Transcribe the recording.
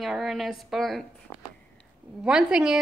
Uranus, but one thing